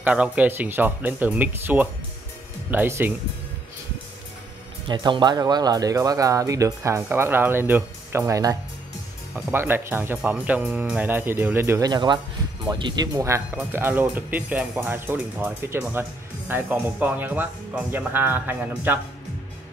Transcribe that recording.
Karaoke xịn sò đến từ Mixue đẩy xịn. Để thông báo cho các bác là để các bác biết được hàng các bác đã lên đường trong ngày nay. Và các bác đặt hàng sản phẩm trong ngày nay thì đều lên đường hết nha các bác. Mọi chi tiết mua hàng các bác cứ alo trực tiếp cho em qua hai số điện thoại phía trên màn hình. Hay còn một con nha các bác, con Yamaha 2500.